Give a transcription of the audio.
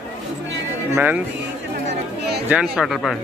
Mains gents sweater पर।